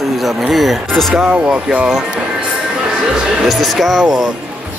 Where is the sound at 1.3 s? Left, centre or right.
Right.